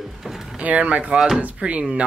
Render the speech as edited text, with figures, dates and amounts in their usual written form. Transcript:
Here in my closet, it's pretty